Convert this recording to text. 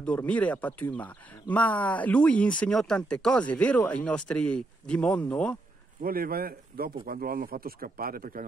Dormire a Patuma, ma lui insegnò tante cose, vero, ai nostri di Monno? Voleva, dopo quando l'hanno fatto scappare perché